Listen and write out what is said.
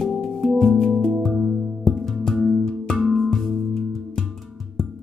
(no speech)